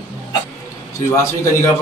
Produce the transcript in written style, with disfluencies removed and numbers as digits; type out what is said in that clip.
Shri Vasavi Kanyaka.